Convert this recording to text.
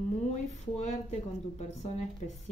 Muy fuerte con tu persona especial.